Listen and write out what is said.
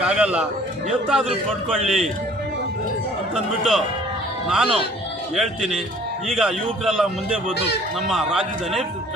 ಆಗಲ್ಲ, ಎತ್ತಾದರೂ ಕೊಂಡ್ಕೊಳ್ಳಿ ಅಂತಂದ್ಬಿಟ್ಟು ನಾನು ಹೇಳ್ತೀನಿ. ಈಗ ಯುವಕರೆಲ್ಲ ಮುಂದೆ ಬಂದು ನಮ್ಮ ರಾಜ್ಯದ ಅನೇಕ.